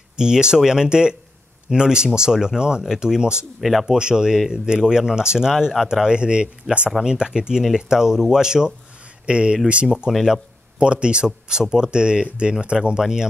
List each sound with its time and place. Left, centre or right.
0.2 s speech: centre
10.1 s speech: centre
10.8 s speech: right